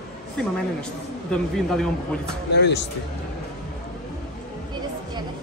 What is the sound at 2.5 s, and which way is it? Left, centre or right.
Speech, left.